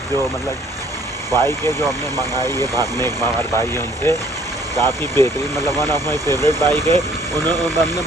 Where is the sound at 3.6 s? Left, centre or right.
Centre.